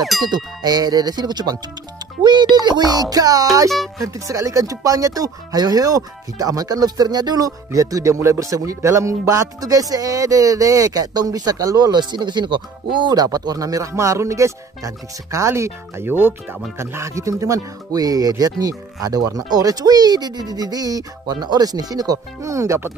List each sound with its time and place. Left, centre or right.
0.2 s speech: right
2.2 s speech: right
4.0 s speech: right
16.7 s speech: right
22.4 s speech: right